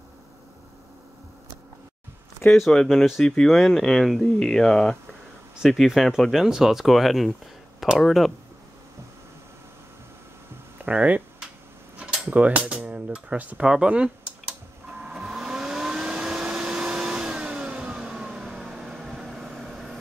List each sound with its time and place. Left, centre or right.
2.7 s speech: centre
5.6 s speech: centre
10.8 s speech: right
12.0 s cutlery: centre
13.6 s computer keyboard: centre
15.1 s vehicle: centre